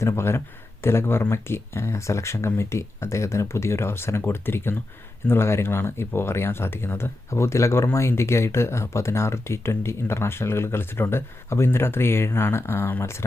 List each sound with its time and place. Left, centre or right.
0.0 s speech: left